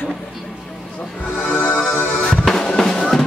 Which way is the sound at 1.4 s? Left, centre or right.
Left.